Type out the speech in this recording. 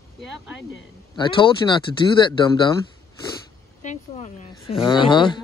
Yep, I did. I told you not to do that, dum-dum. Thanks a lot, Matt. Uh-huh.